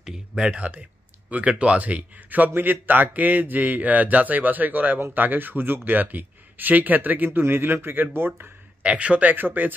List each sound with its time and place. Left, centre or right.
0.4 s speech: right
7.2 s speech: right
8.8 s speech: right
9.3 s speech: right